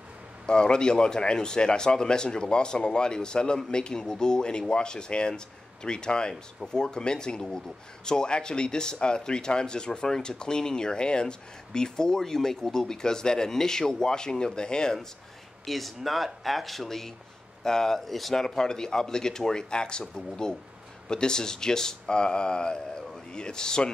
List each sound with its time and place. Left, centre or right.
0.5 s speech: left
15.6 s a man's voice: centre